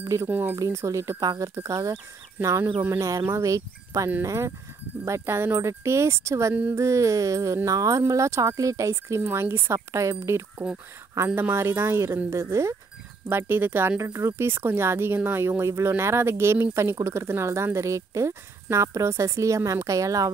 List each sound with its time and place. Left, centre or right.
0.0 s speech: right
0.3 s speech: right
0.6 s speech: right
2.6 s speech: right
3.3 s speech: right
6.7 s music: right
8.1 s speech: right
13.3 s speech: right